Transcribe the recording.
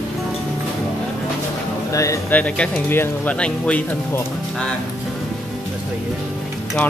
Đây là các thành viên vẫn anh Huy thân thuộc. Thủy ngon.